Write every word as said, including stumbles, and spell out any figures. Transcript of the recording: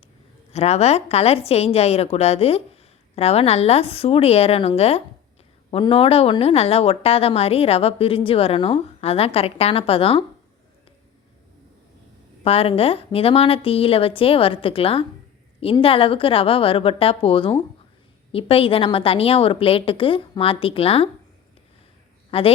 ரவை colour change ஆகிடக்கூடாது. ரவை நல்லா சூடு ஏறணுங்க. ஒன்றோட ஒன்று நல்லா ஒட்டாத மாதிரி ரவை பிரிஞ்சு வரணும். அதுதான் கரெக்டான பதம். பாருங்கள், மிதமான தீயில வச்சே வறுத்துக்கலாம். இந்த அளவுக்கு ரவை வறுபட்டால் போதும். இப்போ இதை நம்ம தனியாக ஒரு பிளேட்டுக்கு மாற்றிக்கலாம். அதே.